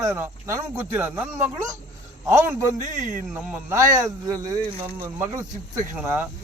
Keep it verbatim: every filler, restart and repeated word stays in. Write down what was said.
ನನಗೆ ಗೊತ್ತಿಲ್ಲ. ನನ್ನ ಮಗಳು ಅವನು ಬಂದು ನಮ್ಮ ನ್ಯಾಯದಲ್ಲಿ ನನ್ನ ಮಗಳು ಸಿಕ್ಕ ತಕ್ಷಣ.